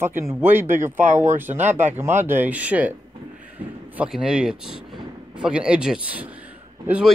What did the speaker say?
Fucking way bigger fireworks than that back in my day. Shit. Fucking idiots. Fucking idiots. This is what